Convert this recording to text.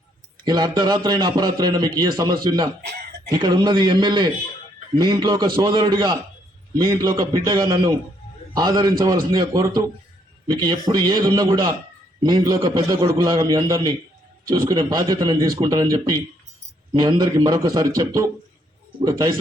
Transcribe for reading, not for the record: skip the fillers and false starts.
ఇలా అర్ధరాత్రి అయినా అపరాత్రి అయినా మీకు ఏ సమస్య ఉన్నా ఇక్కడ ఉన్నది ఎమ్మెల్యే మీ ఇంట్లో ఒక సోదరుడిగా, మీ ఇంట్లో ఒక బిడ్డగా నన్ను ఆదరించవలసిందిగా కోరుతూ, మీకు ఎప్పుడు ఏది ఉన్నా కూడా మీ ఇంట్లో ఒక పెద్ద కొడుకులాగా మీ అందరినీ చూసుకునే బాధ్యత నేను తీసుకుంటానని చెప్పి మీ అందరికీ మరొకసారి చెప్తూ, ఇప్పుడు.